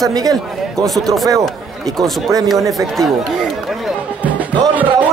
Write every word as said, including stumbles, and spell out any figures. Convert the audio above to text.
San Miguel con su trofeo y con su premio en efectivo. Don Raúl.